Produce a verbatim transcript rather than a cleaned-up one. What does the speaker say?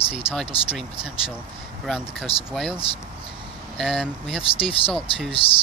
The tidal stream potential around the coast of Wales. Um, we have Steve Salt, who's